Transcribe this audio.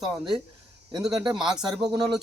ఉంది. ఎందుకంటే మాకు సరిపోకుండా వాళ్ళు.